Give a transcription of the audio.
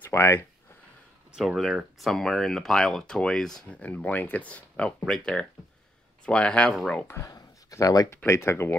That's why it's over there somewhere in the pile of toys and blankets. Oh, right there. That's why I have a rope. Because I like to play tug of war.